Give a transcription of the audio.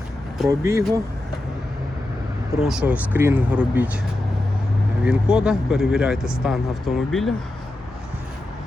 Пробігу. Прошу, скрін робіть VIN-кода, перевіряйте стан автомобіля.